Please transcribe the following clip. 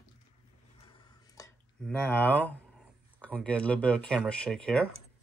Now, gonna get a little bit of camera shake here.